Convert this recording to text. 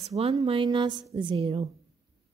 1 minus 0.